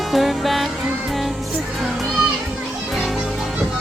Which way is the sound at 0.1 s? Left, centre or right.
Centre.